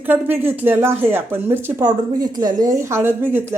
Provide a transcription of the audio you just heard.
तिखट बी घेतलेलं आहे आपण, मिरची पावडर बी घेतलेली आहे, हळद बी घेतली.